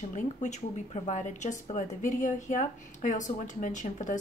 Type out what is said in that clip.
Link, which will be provided just below the video here. I also want to mention, for those